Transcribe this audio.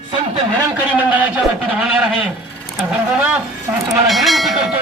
संत निरंकारी मंडळाच्या वतीने होणार आहे. तर बंधूंनो, मी तुम्हाला विनंती करतो.